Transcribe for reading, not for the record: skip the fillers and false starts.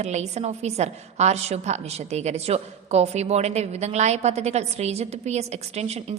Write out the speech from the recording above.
Liaison officer R ശുഭ വിശദീകരിച്ചു. Coffee ബോർഡിന്റെ വിവിധങ്ങളായ പദ്ധതികൾ ശ്രീജിത്ത് PS extension.